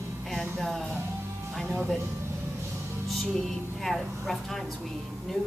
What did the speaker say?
And I know that she had rough times. We knew.